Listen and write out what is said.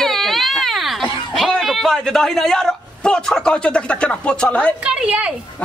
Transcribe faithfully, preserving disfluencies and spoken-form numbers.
होय के पाइ दे दही ना यार, पोछा कहै छौ, देख त केना पोछल है। करियै।